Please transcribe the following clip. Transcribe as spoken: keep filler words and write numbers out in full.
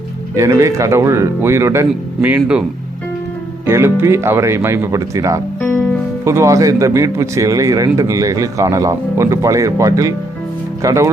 எனவே கடவுள் உயிருடன் மீண்டும் எழுப்பி அவரை மகிமைப்படுத்தினார். பொதுவாக இந்த மீட்பு செயல்களை இரண்டு நிலைகளில் காணலாம். ஒன்று, பழைய ஏற்பாட்டில் கடவுள்.